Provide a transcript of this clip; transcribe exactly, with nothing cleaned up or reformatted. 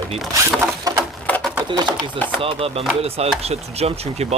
Öteki çekilse sağda, ben böyle sağ arkadaşlar tutacağım çünkü.